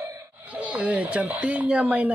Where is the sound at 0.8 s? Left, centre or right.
Right.